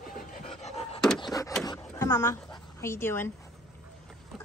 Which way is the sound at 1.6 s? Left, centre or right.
Centre.